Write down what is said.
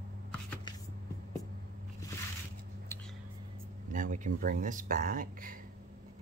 Now we can bring this back.